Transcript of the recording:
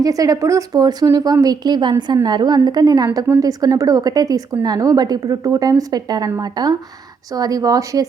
చేసేటప్పుడు sports uniform weekly once అన్నారు. అందుకని నేను అంతకుముందు తీసుకున్నప్పుడు ఒకటే తీసుకున్నాను. బట్ ఇప్పుడు 2 టైమ్స్ పెట్టారనమాట. సో అది వాష్ చేసి.